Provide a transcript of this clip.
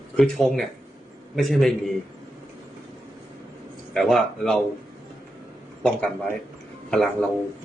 คือชงเนี่ย ไม่ใช่ไม่มี แต่ว่าเรา ป้องกันไว้ พลังเรา